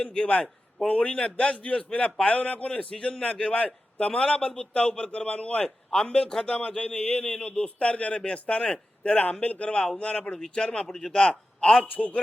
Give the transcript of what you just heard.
કહેવાય, પણ હોળીના 10 દિવસ પહેલા પાયો નાખો ને સિઝન ના કહેવાય. તમારા બલબુત્તા ઉપર કરવાનું હોય. આંબેલ ખાતામાં જઈને એને એનો દોસ્તાર જ્યારે બેસતા ને ત્યારે આંબેલ કરવા આવનારા પણ વિચારમાં પડી જતા, આ છોકરા.